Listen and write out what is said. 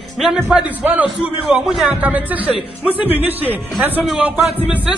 Me a me parties one or two bi wɔ mo nya nka me te hye mo si me ni hye ɛnso me wɔ nkwa nti me.